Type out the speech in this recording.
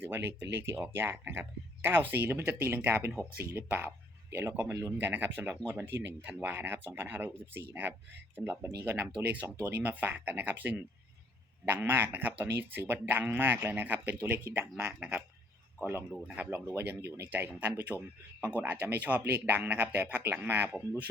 ถือว่าเลขเป็นเลขที่ออกยากนะครับ 94 หรือมันจะตีลังกาเป็น 64 หรือเปล่า เดี๋ยวเราก็มาลุ้นกันนะครับสำหรับงวดวันที่1ธันวานะครับ2564นะครับสำหรับวันนี้ก็นำตัวเลข 2 ตัวนี้มาฝากกันนะครับ ซึ่ง ดังมากนะครับ ตอนนี้ถือว่าดังมากเลยนะครับ เป็นตัวเลขที่ดังมากนะครับ ก็ลองดูนะครับ ลองดูว่ายังอยู่ในใจของท่านผู้ชม บางคนอาจจะไม่ชอบเลขดังนะครับ แต่พักหลังมาผมรู้สึก